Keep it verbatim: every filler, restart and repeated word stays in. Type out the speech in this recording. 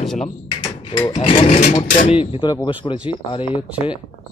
ছিলাম। তো এখন এই মুহূর্তে আমি ভিতরে প্রবেশ করেছি। আর এই হচ্ছে।